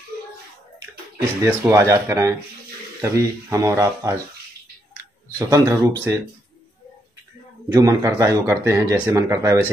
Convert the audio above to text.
इस देश को आज़ाद कराएं। तभी हम और आप आज स्वतंत्र रूप से जो मन करता है वो करते हैं, जैसे मन करता है वैसे।